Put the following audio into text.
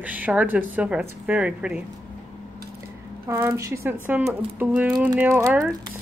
Shards of silver. That's very pretty. She sent some blue nail art.